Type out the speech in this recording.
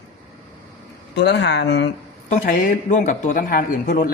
ตัวต้านทานต้องใช้ร่วมกับตัวต้านทานอื่นเพื่อลด